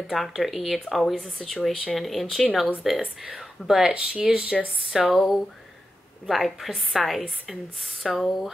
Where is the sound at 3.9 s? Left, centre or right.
Right.